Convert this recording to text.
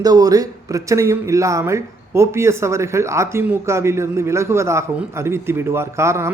ஒரு பிரச்சனையும் இல்லாமல் ஓபிஎஸ் அவர்கள் அதிமுகவிலிருந்து விலகுவதாகவும் அறிவித்து விடுவார். காரணம்,